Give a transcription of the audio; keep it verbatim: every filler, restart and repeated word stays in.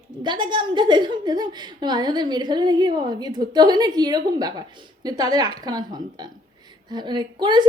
গাদা গাম গাদা গাম গাদা, মাঝে মাঝে মেরে ফেলে নাকি বাবা, গিয়ে ধরতে হবে নাকি, এরকম ব্যাপার। তাদের আটখানা সন্তান মানে করেছে।